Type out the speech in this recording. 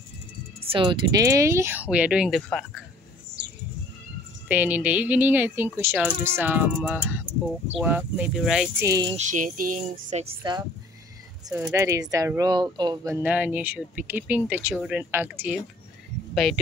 So today we are doing the park. Then in the evening, I think we shall do some book work, maybe writing, shading, such stuff. So that is the role of a nanny. You should be keeping the children active by